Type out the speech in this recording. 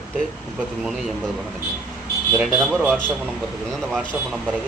8 33 80 15. இந்த ரெண்டு number WhatsApp number இருக்குதுங்க. அந்த வாட்ஸ்அப் நம்பருக்கு.